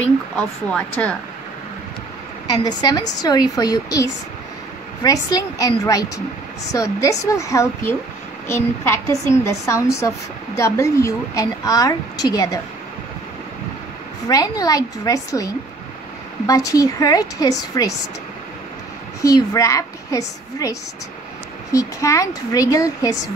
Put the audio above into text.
Drink of water. And the seventh story for you is Wrestling and Writing. So this will help you in practicing the sounds of W and R together. Ren liked wrestling, but he hurt his wrist. He wrapped his wrist. He can't wriggle his